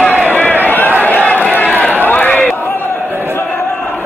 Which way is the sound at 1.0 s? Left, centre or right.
Left.